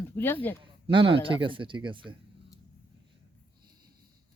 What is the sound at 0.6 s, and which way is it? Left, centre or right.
Speech, right.